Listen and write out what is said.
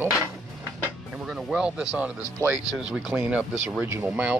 And we're going to weld this onto this plate as soon as we clean up this original mount.